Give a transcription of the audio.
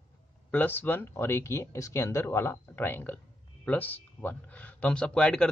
+1 और एक ये इसके अंदर वाला ट्रायंगल +1। तो हम सबको ऐड कर।